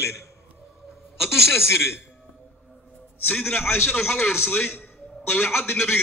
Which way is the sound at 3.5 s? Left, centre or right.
Left.